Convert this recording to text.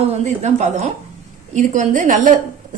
வந்து இதுதான் பதம். இதுக்கு வந்து நல்ல